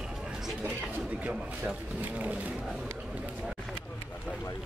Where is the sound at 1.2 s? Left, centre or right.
Centre.